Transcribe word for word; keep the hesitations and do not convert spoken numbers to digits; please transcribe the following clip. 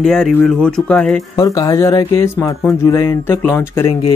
India reveal हो चुका है और कहा जा रहा है कि स्मार्टफोन जुलाई एंड तक लॉन्च करेंगे।